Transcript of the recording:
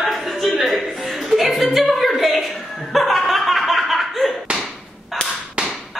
Is het je neus? It's the tip of your dick.